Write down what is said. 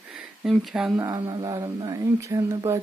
İmkanlı analarımdan, imkanlı.